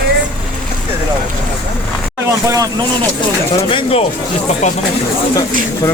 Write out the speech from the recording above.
Buy one, buy one. No, no, no. Flamengo. Flamengo.